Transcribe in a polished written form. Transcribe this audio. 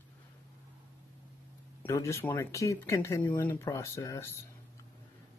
You'll just want to keep continuing the process.